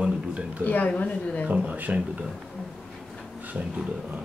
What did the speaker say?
Want to do dental. Yeah, we want to do that. Come, shine to the.